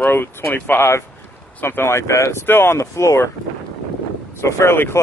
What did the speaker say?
Row 25, something like that. Still on the floor, so fairly close.